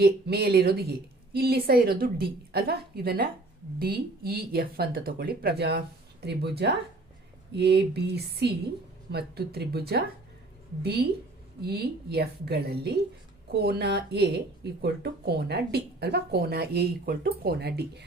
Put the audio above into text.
A ಮೇಲಿರೋದು A, ಇಲ್ಲಿ ಸಹ ಇರೋದು ಡಿ ಅಲ್ವಾ? ಇದನ್ನ DEF ಅಂತ ತಗೊಳ್ಳಿ. ತ್ರಿಭುಜ ABC ಮತ್ತು ತ್ರಿಭುಜ DEFಗಳಲ್ಲಿ ಕೋನ A equal to ಕೋನ ಡಿ ಅಲ್ವಾ? ಕೋನ A equal to ಕೋನ ಡಿ.